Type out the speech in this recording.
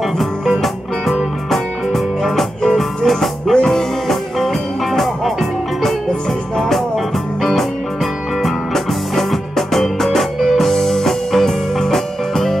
You. And it just breaks my heart that she's not here.